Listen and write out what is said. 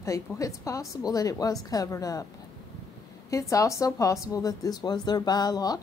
People, it's possible that it was covered up. It's also possible that this was their biological.